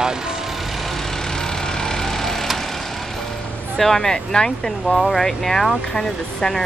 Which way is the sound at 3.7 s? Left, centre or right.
Centre.